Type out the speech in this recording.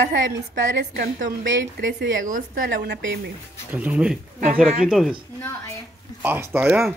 Casa de mis padres, Cantón B, el 13 de agosto a la 1 p.m. Cantón B. ¿Va a ser aquí entonces? No, allá. Hasta allá.